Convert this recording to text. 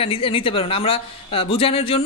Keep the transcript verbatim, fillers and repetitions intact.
নিতে পারবেন। আমরা বোঝানোর জন্য।